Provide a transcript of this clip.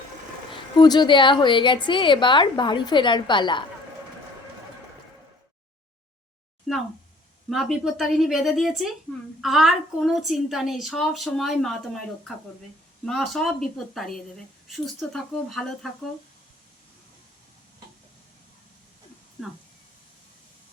পুজো দেয়া হয়ে গেছে, এবার বাড়ি ফেরার পালা। নাও, মা বিপত্তারিণী বেঁধে দিয়েছি, আর কোনো চিন্তা নেই, সব সময় মা তোমায় রক্ষা করবে, মা সব বিপদ তাড়িয়ে দেবে। সুস্থ থাকো, ভালো থাকো। নাও।